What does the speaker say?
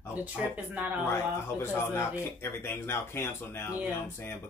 The trip is not all off. I hope it's all now, everything's now canceled now. You know what I'm saying?